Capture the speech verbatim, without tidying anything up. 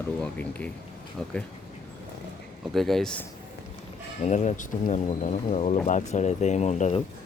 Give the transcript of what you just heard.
వాకింగ్కి. Okay okay guys, అందరికీ నచ్చుతుంది అనుకుంటాను. వాళ్ళ బ్యాక్ సైడ్ అయితే ఏమి ఉండదు.